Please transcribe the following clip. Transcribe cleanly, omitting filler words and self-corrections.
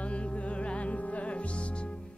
Hunger and thirst.